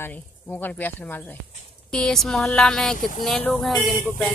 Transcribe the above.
नहीं, वो पेंशन मिल रही। कि इस मोहल्ला में कितने लोग हैं जिनको?